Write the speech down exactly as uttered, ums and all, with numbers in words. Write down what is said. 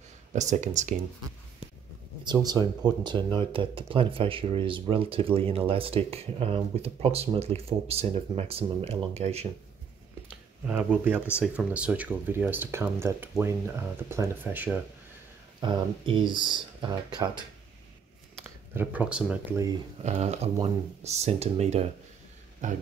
a second skin. It's also important to note that the plantar fascia is relatively inelastic, um, with approximately four percent of maximum elongation. Uh, we'll be able to see from the surgical videos to come that when uh, the plantar fascia um, is uh, cut, that approximately uh, a one centimeter uh,